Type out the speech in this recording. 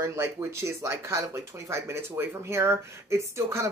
Like, which is like kind of like 25 minutes away from here. It's still kind of